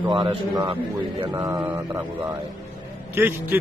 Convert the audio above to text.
Του αρέσουν να ακούει και να τραγουδάει. Και έχει και.